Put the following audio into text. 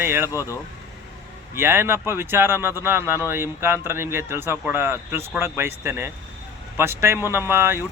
ಹೇಳ್ಬೋದು. ಏನಪ್ಪ ವಿಚಾರ ಅನ್ನೋದನ್ನ ನಾನು ಈ ಮುಖಾಂತರ ನಿಮಗೆ ತಿಳಿಸ್ಕೊಡೋಕೆ ಬಯಸ್ತೇನೆ. ಫಸ್ಟ್ ಟೈಮು ನಮ್ಮ.